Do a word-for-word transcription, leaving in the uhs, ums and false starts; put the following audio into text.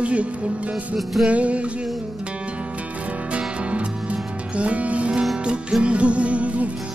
Por las estrellas, caminito que anduvo.